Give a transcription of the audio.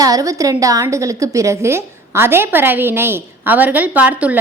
62 ஆண்டுகளுக்கு பிறகு அதே பறவையினை அவர்கள் பார்த்துள்ளனர்.